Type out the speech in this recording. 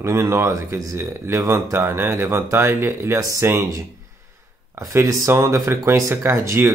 Luminosa, quer dizer, levantar, né? Levantar, ele acende. Aferição da frequência cardíaca.